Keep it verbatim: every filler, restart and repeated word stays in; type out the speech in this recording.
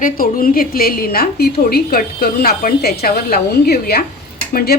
तोडून घेतलेली ना, ती थोडी कट करून आपण त्याच्यावर लावून घेऊया, म्हणजे.